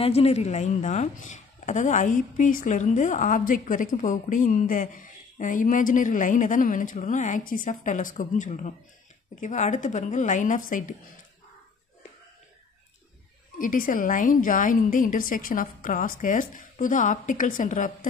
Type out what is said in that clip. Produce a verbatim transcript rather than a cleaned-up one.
Imaginary line தான். அதாவது ஐபீஸ்லேருந்து object வரைக்கும் போகக்கூடிய இந்த இமேஜினரி லைனை தான் நம்ம என்ன சொல்கிறோம்னா ஆக்சிஸ் ஆஃப் டெலஸ்கோப்னு சொல்கிறோம். ஓகேவா? அடுத்து பாருங்கள், line of sight. It is a line joining the intersection of crosshairs to the optical center of the.